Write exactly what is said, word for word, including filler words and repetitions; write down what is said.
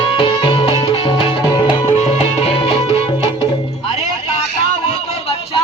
अरे काका, वो तो बच्चा।